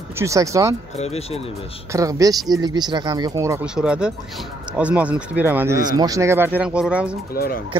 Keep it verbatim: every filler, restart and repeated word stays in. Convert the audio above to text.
Uch yuz sakson qirq besh ellik besh. Qirq besh ellik besh raqamiga qo'ng'iroq qilishaveradi. Ozmozini kutib beraman dedingiz. Mashinaga barter ham qilaveramizmi? Qilaveramiz.